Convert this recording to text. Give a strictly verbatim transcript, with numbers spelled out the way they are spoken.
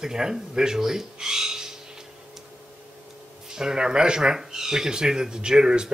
Again, visually. And in our measurement, we can see that the jitter is